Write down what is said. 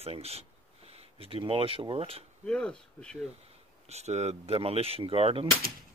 Things. Is demolish a word? Yes, for sure. It's the demolition garden.